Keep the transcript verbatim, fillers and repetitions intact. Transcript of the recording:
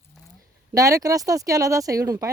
Direct रस्ताच केला जसा इडून पाय.